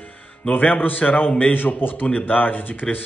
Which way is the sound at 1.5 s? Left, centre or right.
Left.